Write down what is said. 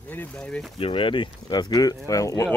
Ready, baby. You ready? That's good. Yeah.